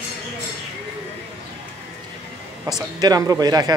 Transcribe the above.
असाध्यै राम्रो भइराखेको।